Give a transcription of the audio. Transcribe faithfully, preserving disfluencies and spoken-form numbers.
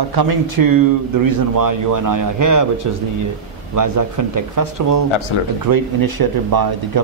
Coming to the reason why you and I are here, which is the Vizag FinTech Festival. Absolutely. A great initiative by the government.